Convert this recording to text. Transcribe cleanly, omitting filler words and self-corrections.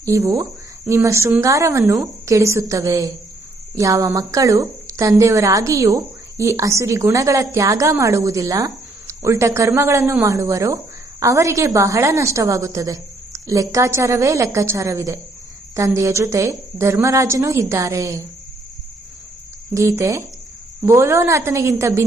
ಇವು ನಿಮ್ಮ ಶೃಂಗಾರವನ್ನು ಕೆಡಿಸುತ್ತವೆ. ಯಾವ ಮಕ್ಕಳು ತಂದೆಯವರಾಗಿಯೂ ಈ ಅಸುರಿ ಗುಣಗಳ ತ್ಯಾಗ ಮಾಡುವುದಿಲ್ಲ, ಉಲ್ಟ ಕರ್ಮಗಳನ್ನು ಮಾಡುವರೋ ಅವರಿಗೆ ಬಹಳ ನಷ್ಟವಾಗುತ್ತದೆ. ಲೆಕ್ಕಾಚಾರವೇ ಲೆಕ್ಕಾಚಾರವಿದೆ. ತಂದೆಯ ಜೊತೆ ಧರ್ಮರಾಜನೂ ಇದ್ದಾರೆ. ಗೀತೆ: ಬೋಲೋನಾಥನಿಗಿಂತ.